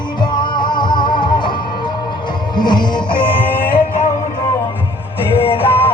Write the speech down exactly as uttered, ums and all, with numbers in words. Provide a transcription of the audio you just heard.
రేపే.